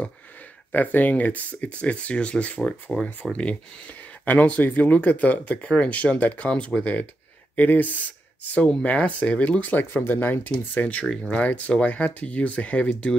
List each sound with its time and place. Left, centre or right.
0.7 s speech: left
4.3 s speech: left